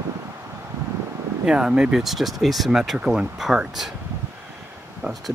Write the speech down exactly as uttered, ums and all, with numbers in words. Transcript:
Yeah, maybe it's just asymmetrical in parts. If I was to